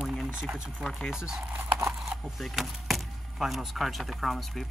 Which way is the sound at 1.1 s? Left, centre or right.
Centre.